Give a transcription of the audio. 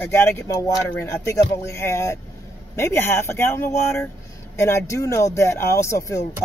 I got to get my water in. I think I've only had maybe a half a gallon of water. And I do know that I also feel